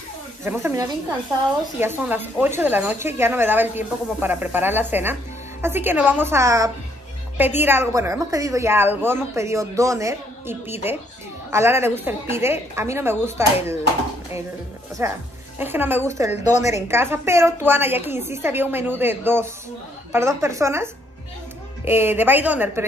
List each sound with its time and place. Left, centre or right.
0.4 s a woman's voice: centre
15.0 s a woman's voice: centre
16.4 s a woman's voice: centre
16.8 s a woman's voice: centre